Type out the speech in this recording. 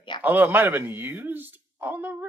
Yeah. Although it might have been used on the